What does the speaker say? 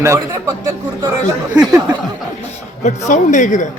ನೋಡಿದ್ರೆ ಪಕ್ಕದಲ್ಲಿ ಕೂರ್ತಾರೋ ಇಲ್ಲ ಗೊತ್ತಿಲ್ಲ. ಬಟ್ ಸೌಂಡ್ ಹೇಗಿದೆ?